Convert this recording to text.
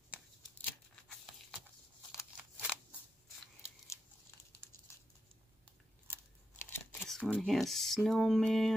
This one has snowman.